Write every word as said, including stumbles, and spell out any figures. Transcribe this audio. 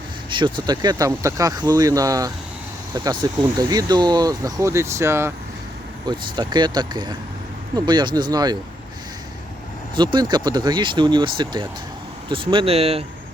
Що це таке? Там така хвилина, така секунда відео знаходиться ось таке, таке. Ну, бо я ж не знаю. Зупинка "Педагогічний університет". Тобто в мене.